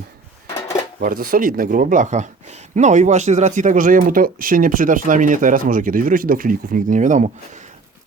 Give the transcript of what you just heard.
Bardzo solidne, gruba blacha. No i właśnie z racji tego, że jemu to się nie przyda, przynajmniej nie teraz, może kiedyś wróci do królików, nigdy nie wiadomo.